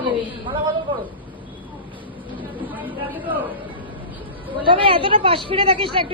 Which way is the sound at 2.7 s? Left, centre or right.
Centre.